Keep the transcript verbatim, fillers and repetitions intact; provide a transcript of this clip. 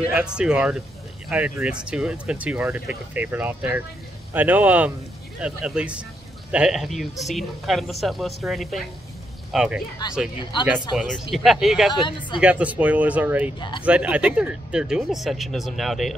That's too hard. I agree. It's too. It's been too hard to pick a favorite off there. I know. Um, at, at least have you seen kind of the set list or anything? Okay, so you, you got spoilers. Yeah, you got the you got the spoilers already. Because I, I think they're they're doing Ascensionism nowadays.